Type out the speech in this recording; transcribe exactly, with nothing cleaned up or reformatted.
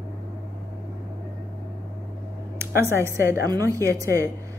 As I said, I'm not here to.